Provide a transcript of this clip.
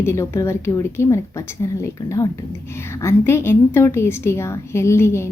ఇది లోపల వరకు ఉడికి మనకు పచ్చదనం లేకుండా ఉంటుంది. అంతే, ఎంతో టేస్టీగా హెల్దీ అయిన.